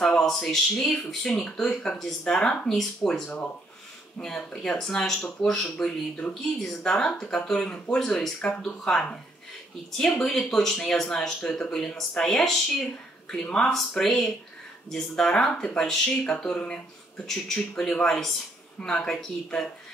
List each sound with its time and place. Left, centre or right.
0.2 s speech: centre
8.4 s speech: centre